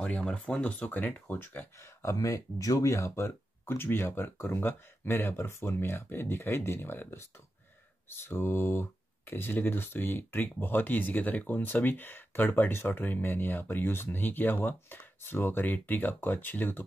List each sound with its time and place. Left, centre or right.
0.2 s speech: centre
1.8 s speech: left